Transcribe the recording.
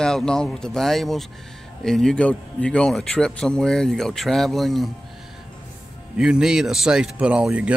$1,000 worth of valuables, and you go on a trip somewhere, you go traveling, you need a safe to put all your